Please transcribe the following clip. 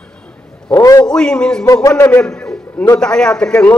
O ui means Bhagwan nam no daya teke ngo.